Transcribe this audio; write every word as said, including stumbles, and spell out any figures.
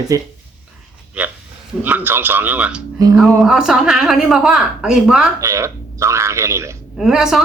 สิ แบบมักสองสองยังวะ เอาเอาสองหางเขานี่บ่พ่อเอาอีกบ่ เออสองหางแค่นี้เลย เออเอาสอง